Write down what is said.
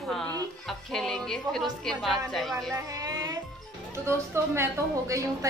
हाँ, अब खेलेंगे फिर उसके बाद जाएंगे। है। तो दोस्तों मैं तो हो गई हूँ।